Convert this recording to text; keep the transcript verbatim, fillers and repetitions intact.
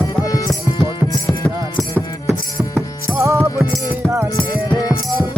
আমার সম্পদ নিয়া নে, সব নিয়া নে রে।